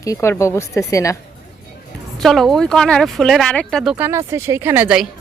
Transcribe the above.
কি করব বুঝতেছি না। চলো ওই কর্নারে ফুলের আরেকটা দোকান আছে, সেইখানে যাই।